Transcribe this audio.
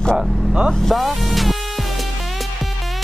Cara. Hã? Dá.